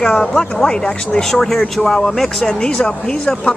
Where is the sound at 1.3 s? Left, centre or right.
Centre.